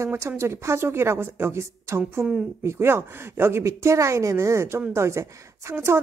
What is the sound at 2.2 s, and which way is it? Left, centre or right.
Speech, centre.